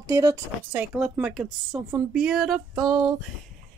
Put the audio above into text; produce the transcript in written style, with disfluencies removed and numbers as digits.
Date it, upcycle it, make it something beautiful.